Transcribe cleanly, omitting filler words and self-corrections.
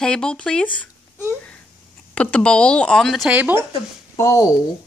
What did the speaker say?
Table, please. Put the bowl on the table. Put the bowl.